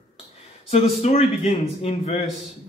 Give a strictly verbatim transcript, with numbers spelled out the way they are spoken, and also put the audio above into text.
So the story begins in verse